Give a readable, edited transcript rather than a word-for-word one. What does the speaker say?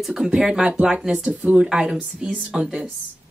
To compared my blackness to food items, feast on this.